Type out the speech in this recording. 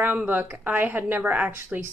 Brown book, I had never actually